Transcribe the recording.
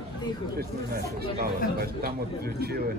Щось не знаю, що сталося. Бач, там відключили.